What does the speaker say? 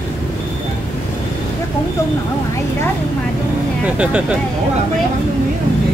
Nó cũng chung nội ngoại gì đó nhưng mà chung nhà. Ủa là mấy bánh mía không chị?